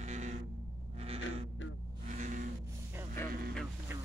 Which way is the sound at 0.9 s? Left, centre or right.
Right.